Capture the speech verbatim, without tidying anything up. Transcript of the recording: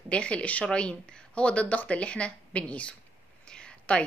داخل الشرايين، هو ده الضغط اللي إحنا بنقيسه. طيب.